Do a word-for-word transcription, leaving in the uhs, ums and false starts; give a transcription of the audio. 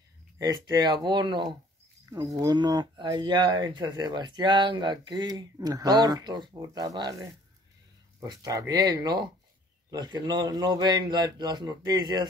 Este abono. Abono. Allá en San Sebastián, aquí, Ajá. Tortos, puta madre. Pues está bien, ¿no? Los que no, no ven la, las noticias.